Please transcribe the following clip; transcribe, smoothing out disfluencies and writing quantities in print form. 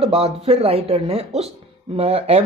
बाद फिर राइटर ने उस।